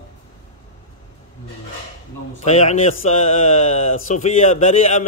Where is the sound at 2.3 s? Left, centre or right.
Centre.